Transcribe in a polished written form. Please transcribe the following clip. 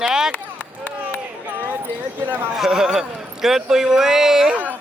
น็ก เกินปุยเว้ย